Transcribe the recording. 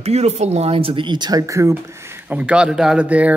Beautiful lines of the E-Type Coupe, and we got it out of there.